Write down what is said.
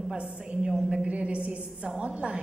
Pa sa inyong nagre-resist sa online.